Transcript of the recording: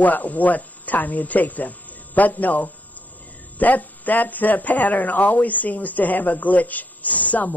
what time you take them. But no, that pattern always seems to have a glitch somewhere.